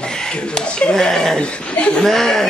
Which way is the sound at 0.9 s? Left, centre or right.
Centre.